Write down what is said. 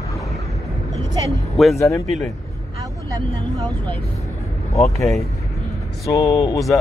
Ngitheni? Wenzani empilweni? Akula, mina ngi-housewife. Okay. So uza.